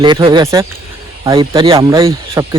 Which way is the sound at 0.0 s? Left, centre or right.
Centre.